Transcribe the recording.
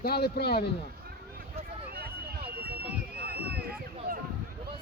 Дали правильно.